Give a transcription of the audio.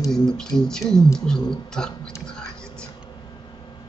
Инопланетянин должен вот так быть находиться.